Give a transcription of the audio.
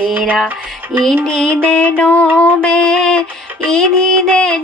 मेरा। इन्हीं दिनों में, इन्हीं।